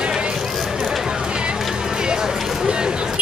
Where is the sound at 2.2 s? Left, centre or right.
Right.